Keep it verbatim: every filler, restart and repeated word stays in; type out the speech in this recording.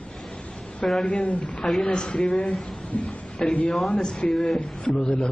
Pero alguien, alguien escribe el guión, escribe... Los de la